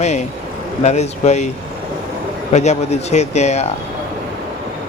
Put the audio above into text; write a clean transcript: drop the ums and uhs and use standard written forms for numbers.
નરેશભાઈ પ્રજાપતિ છે તે.